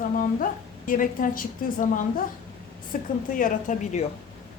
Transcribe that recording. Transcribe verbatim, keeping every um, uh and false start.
Zamanda yemekten çıktığı zaman da sıkıntı yaratabiliyor.